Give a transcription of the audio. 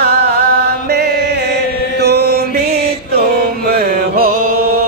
में तुम ही तुम हो।